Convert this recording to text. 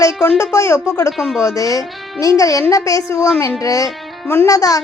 கொண்டு போய் ஒப்பு கொடுக்கும்போது நீங்கள் என்ன பேசுவோம் என்று முன்னதாக.